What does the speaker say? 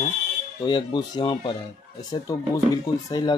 तो एक बुश यहाँ पर है। ऐसे तो बुश बिल्कुल सही लग।